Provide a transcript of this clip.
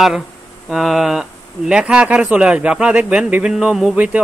লেখা আকারে চলে আসবে। আপনারা দেখবেন বিভিন্ন মুভিতে।